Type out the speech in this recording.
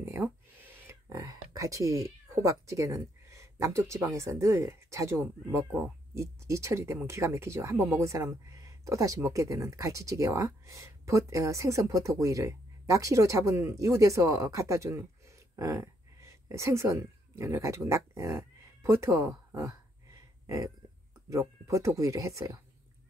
네요. 갈치 호박찌개는 남쪽 지방에서 늘 자주 먹고 이철이 되면 기가 막히죠. 한번 먹은 사람은 또다시 먹게 되는 갈치찌개와 생선 버터구이를 낚시로 잡은 이웃에서 갖다 준 생선을 가지고 버터구이를 했어요.